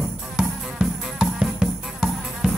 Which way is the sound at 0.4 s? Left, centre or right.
Centre.